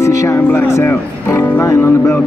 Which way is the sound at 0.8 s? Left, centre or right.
Left.